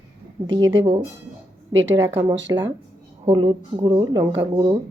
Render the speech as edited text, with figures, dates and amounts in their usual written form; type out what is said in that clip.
দিয়ে দেব বেটে রাখা মশলা, হলুদ গুঁড়ো, লঙ্কা গুঁড়ো।